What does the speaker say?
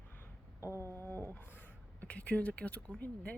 이렇게 균형 잡기가 조금 힘든데.